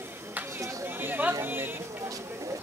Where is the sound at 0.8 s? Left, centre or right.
Right.